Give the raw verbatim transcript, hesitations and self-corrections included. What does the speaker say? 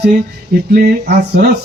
છે. એટલે આ સરસ.